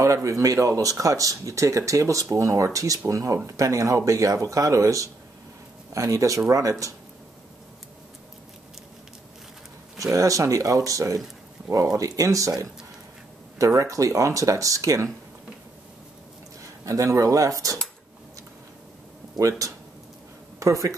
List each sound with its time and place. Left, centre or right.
0.0 s speech: right
10.1 s speech: right
13.7 s speech: right
16.6 s speech: right
20.5 s speech: right